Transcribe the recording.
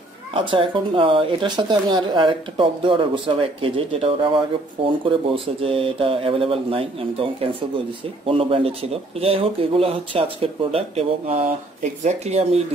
আচ্ছা, এখন এটার সাথে আমি আর একটা টক দই অর্ডার করছিলাম 1 কেজি, যেটা ওরা আমাকে ফোন করে বলছে যে এটা অ্যাভেলেবেল নাই, আমি তখন ক্যান্সেল করে দিছি, অন্য ব্র্যান্ডের ছিল। তো যাই হোক, এগুলো হচ্ছে আজকের প্রোডাক্ট এবং এক্স্যাক্টলি আমি